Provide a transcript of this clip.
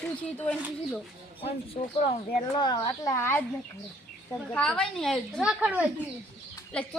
શું છે તો એને પૂછી લો. પણ છોકરો વહેલો એટલે આજ ન કરે. ખાવાય નહીં આવ્યું. રખડવા ગયું. એટલે.